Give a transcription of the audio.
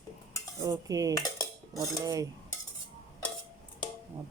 โอเค หมดเลย หมด